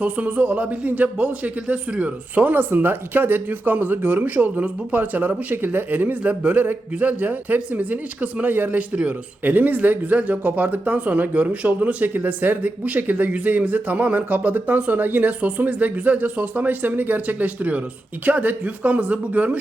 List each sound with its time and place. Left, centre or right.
0.0 s speech: right